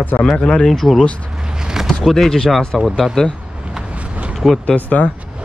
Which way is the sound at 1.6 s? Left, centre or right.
Centre.